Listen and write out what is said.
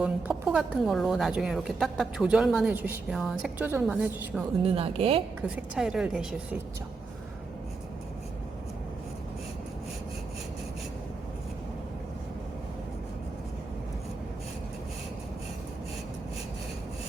퍼프 같은 걸로 나중에 이렇게 딱딱 조절만 해주시면, 색 조절만 해주시면 은은하게 그 색 차이를 내실 수 있죠.